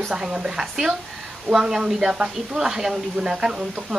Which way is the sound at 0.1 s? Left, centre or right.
Centre.